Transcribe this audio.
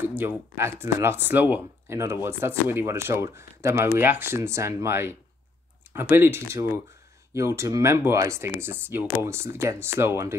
acting a lot slower. In other words, that's really what it showed, that my reactions and my ability to, you know, to memorize things is, you know, getting slow and